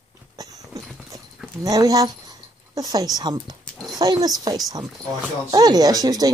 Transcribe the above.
And there we have the face hump. The famous face hump. Oh, I can't see Earlier she was doing